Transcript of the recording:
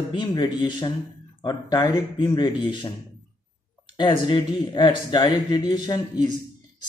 Beam radiation or direct beam radiation. As direct radiation is